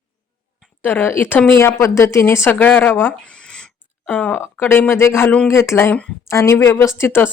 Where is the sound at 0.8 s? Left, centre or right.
Left.